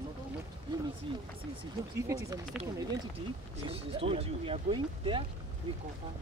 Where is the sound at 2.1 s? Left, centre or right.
Centre.